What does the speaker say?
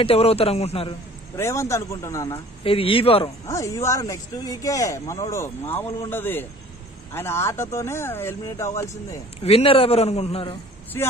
ఎవరు అవుతారు అనుకుంటున్నారు? రేవంత్ అనుకుంటున్నా. ఇది ఈ వారం? ఈ వారం నెక్స్ట్ వీకే మనోడు మామూలుగా ఉండదు. ఆయన ఆటతోనే ఎలిమినేట్ అవ్వాల్సిందే. విన్నర్ ఎవరు అనుకుంటున్నారు?